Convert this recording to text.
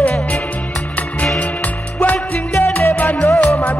One thing they never know, my